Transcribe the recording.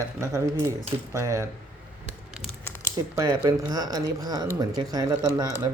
นะครับพี่ๆ18 18เป็นพระอันนี้พระเหมือนคล้ายๆรัตนะนะ